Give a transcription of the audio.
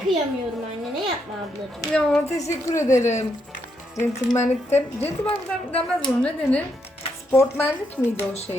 Kıyamıyorum annene, yapma ablacığım. Ya teşekkür ederim. Centilmenlikte, centilmenlik denmez bunu, ne denir? Sportmenlik miydi o şey?